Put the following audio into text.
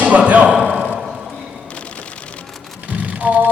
것 같아요.